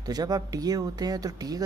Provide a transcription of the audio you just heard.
तो जब आप टीए होते हैं तो टीए का